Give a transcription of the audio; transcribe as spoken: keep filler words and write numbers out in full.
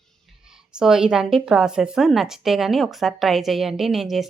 So ఇదండి process. నచ్చితే కానీ ఒకసారి ట్రై చేయండి. నేను చేసిన.